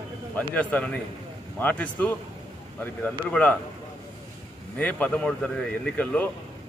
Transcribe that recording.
పనిచేస్తానని మాటిస్తూ, మరి మీరందరూ కూడా మే 13 జరిగే ఎన్నికల్లో.